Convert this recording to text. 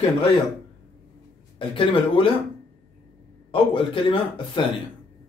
نغير الكلمة الأولى أو الكلمة الثانية.